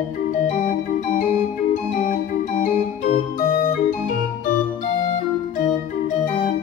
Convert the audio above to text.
(no speech)